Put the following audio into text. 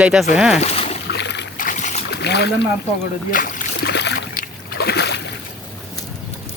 যাইতাছে। হ্যাঁ। মোবাইলের নাম পকেটে দিয়ে।